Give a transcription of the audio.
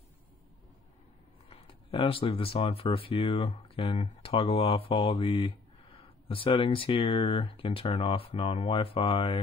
And I'll just leave this on for a few. Can toggle off all the settings here. Can turn off and on Wi-Fi.